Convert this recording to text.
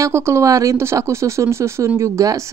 Aku keluarin terus aku susun-susun juga.